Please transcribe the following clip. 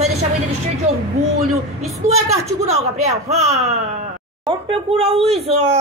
Vai deixar a mãe dele cheia de orgulho. Isso não é castigo não, Gabriel. Vamos procurar o Luizão.